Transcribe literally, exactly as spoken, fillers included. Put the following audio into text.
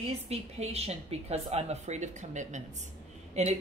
Please be patient because I'm afraid of commitments. And it